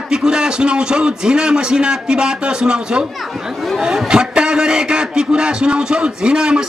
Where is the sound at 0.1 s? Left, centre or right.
Centre.